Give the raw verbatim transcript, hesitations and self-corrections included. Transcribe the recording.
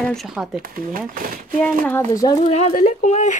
شو حاطط فيها. في عنا هذا جارور، هذا لكم.